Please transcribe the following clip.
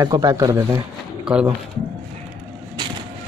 को पैक कर देते हैं, कर दो।